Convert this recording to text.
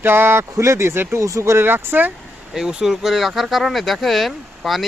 এটা খুলে দিয়েছে, একটু উঁচু করে রাখছে। এই উঁচু করে রাখার কারণে দেখেন পানি।